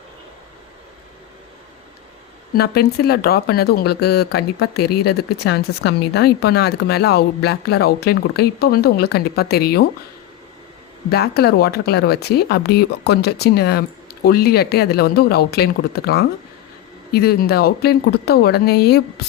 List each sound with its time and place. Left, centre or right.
2.5 s speech: left
11.1 s speech: left